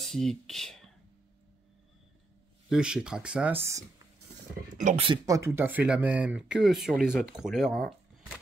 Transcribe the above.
Classique de chez Traxxas. Donc c'est pas tout à fait la même que sur les autres crawlers, hein.